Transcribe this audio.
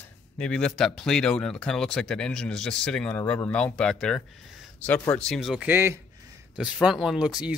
Maybe lift that plate out and it kind of looks like that engine is just sitting on a rubber mount back there. So that part seems okay. This front one looks easy.